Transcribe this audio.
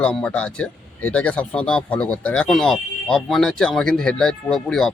লম্বাটা আছে, এটাকে সবসময় তোমার ফলো করতে হবে। এখন অফ, অফ মানে হচ্ছে আমার কিন্তু হেডলাইট পুরোপুরি অফ।